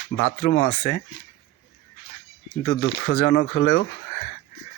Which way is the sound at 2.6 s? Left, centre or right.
Left.